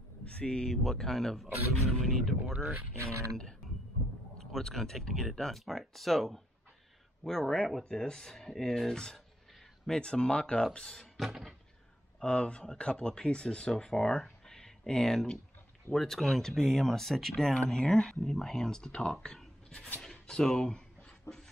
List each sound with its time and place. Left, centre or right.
0.2 s speech: centre
4.5 s speech: centre
11.2 s speech: centre
12.2 s speech: centre
21.3 s beatboxing: left